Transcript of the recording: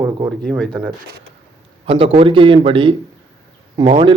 ஒரு கோரிக்கையும் வைத்தனர். அந்த கோரிக்கையின்படி மாநில